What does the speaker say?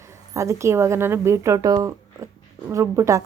ಅದಕ್ಕೆ ಇವಾಗ ನಾನು ಬೀಟ್ರೋಟು ರುಬ್ಬಿಟ್ಟು.